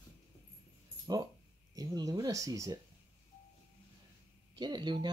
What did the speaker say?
Oh, even Luna sees it. Get it, Luna.